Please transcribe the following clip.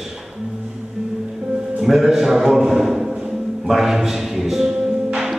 Μέρες αγώνα, μάχη ψυχής.